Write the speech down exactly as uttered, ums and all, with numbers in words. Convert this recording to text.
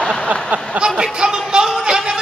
I've become a moaner. I never